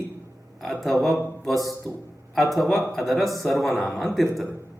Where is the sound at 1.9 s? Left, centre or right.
Left.